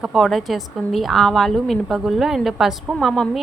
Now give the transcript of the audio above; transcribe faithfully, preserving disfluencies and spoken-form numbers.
Powder చేసుకుంది. ఆవాలు, మినపగుళ్ళు అండ్ పసుపు. మా మమ్మీ.